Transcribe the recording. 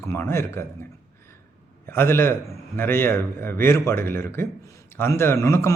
இருக்காதுங்க. அதில் நிறைய வேறுபாடுகள் இருக்குது. அந்த நுணுக்கமாக.